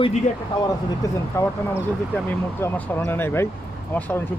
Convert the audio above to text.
ওইদিকে একটা টাওয়ার আছে দেখতেছেন, টাওয়ারটার নাম হচ্ছে যে কি আমি এই মুহূর্তে আমার স্মরণে নাই ভাই, আমার স্মরণ।